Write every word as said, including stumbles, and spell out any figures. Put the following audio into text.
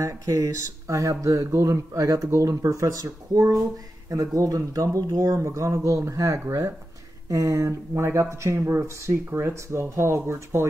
That case, I have the golden. I got the golden Professor Quirrell and the golden Dumbledore, McGonagall, and Hagrid. And when I got the Chamber of Secrets, the Hogwarts Poly.